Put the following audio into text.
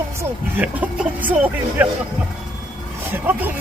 무서워. 아, 무서워, 이야. 아, 너무.